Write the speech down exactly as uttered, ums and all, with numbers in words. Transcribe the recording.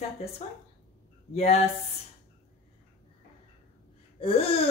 That this one? Yes. Ugh.